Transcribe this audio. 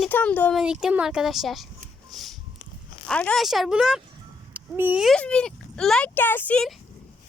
Tam dövmelik değil mi arkadaşlar? Arkadaşlar, buna bir 100 bin like gelsin.